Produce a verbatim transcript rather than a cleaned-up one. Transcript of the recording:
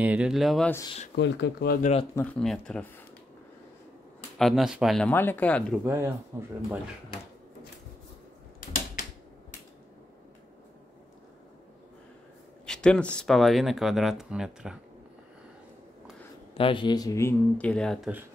Мерю для вас, сколько квадратных метров. Одна спальня маленькая, а другая уже большая. четырнадцать с половиной квадратных метра. Также есть вентилятор.